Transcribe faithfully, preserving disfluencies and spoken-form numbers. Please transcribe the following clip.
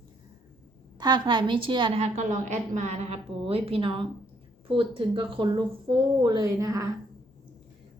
ถ้าใครไม่เชื่อนะคะ ก็ลองแอดมานะคะโอ้ยพี่น้องพูดถึงก็ขนลุกฟู่เลยนะคะ